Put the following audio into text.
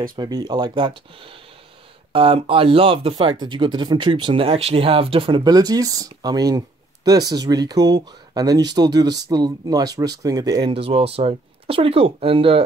Case may be. I like that. I love the fact that you got the different troops and they actually have different abilities. I mean, this is really cool. And then you still do this little nice risk thing at the end as well. So that's really cool. And